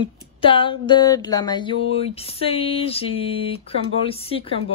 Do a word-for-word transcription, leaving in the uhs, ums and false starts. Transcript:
Moutarde, de la mayo épicée, j'ai crumble ici, crumble.